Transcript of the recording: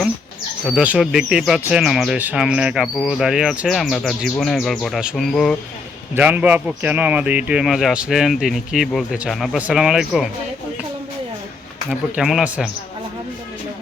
তো দর্শক দেখতেই পাচ্ছেন আমাদের সামনে এক আপু দাঁড়িয়ে আছে, আমরা তার জীবনের গল্পটা শুনবো, জানবো আপু কেন আমাদের ইউটিউবের মাঝে আসলেন, তিনি কি বলতে চান। আপু আসসালামু আলাইকুম। ওয়ালাইকুম সালাম ভাইয়া। আপু কেমন আছেন? আলহামদুলিল্লাহ।